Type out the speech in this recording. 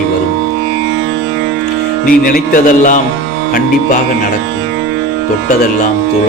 வரும். நீ நினைத்ததெல்லாம் கண்டிப்பாக நடக்கும். தொட்டதெல்லாம்.